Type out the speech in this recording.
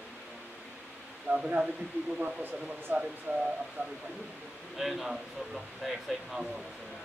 Laban natin kay Kiko Marcos, ano masasabi mo sa upcoming fight? Ayun na, sobrang na-excite na ako kasi.